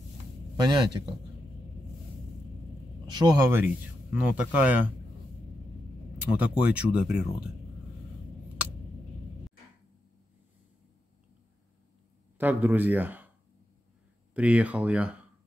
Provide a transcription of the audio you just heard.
Понимаете как? Что говорить? Ну, вот такое чудо природы. Так, друзья, приехал я.